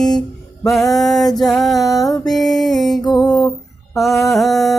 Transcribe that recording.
বাজাবে গো।